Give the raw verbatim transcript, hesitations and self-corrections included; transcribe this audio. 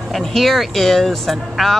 And here is an